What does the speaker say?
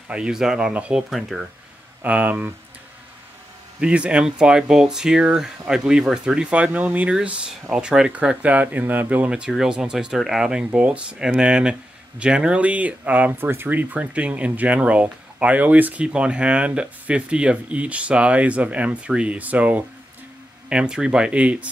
I use that on the whole printer. These M5 bolts here, I believe, are 35 millimeters. I'll try to correct that in the bill of materials once I start adding bolts. And then generally, for 3D printing in general, I always keep on hand 50 of each size of M3. So M3 by 8.